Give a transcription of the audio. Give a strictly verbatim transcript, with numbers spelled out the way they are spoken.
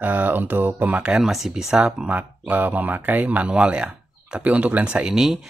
E, untuk pemakaian masih bisa e, memakai manual ya. Tapi untuk lensa ini